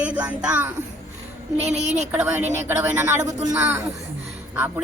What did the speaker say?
లేదు అంతా. నేను ఈయన ఎక్కడ పోయినా, నేను ఎక్కడ పోయినా అని అడుగుతున్నా. అప్పుడు.